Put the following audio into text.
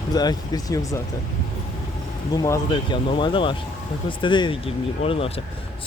Burada erkekler için yok zaten. Bu mağazada yok ya. Normalde var. Lacoste'de de girmeyeyim. Orada ne yapacağım?